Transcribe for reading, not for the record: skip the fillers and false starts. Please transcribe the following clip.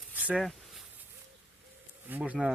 Все. Можна.